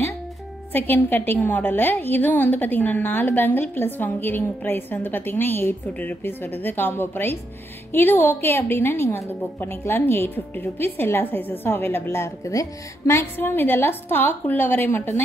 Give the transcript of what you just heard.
Second cutting model. இதுவும் வந்து பார்த்திங்கன்னா 4 பேங்கிள் ப்ளஸ் வங்கி ரிங் ப்ரைஸ் வந்து பார்த்திங்கன்னா 850 ருபீஸ் வருது காம்போ ப்ரைஸ். இது ஓகே அப்படின்னா நீங்கள் வந்து புக் பண்ணிக்கலாம். 850 ருபீஸ். எல்லா சைஸஸும் அவைலபிளாக இருக்குது. மேக்ஸிமம் இதெல்லாம் ஸ்டாக் உள்ளவரை மட்டும்தான்.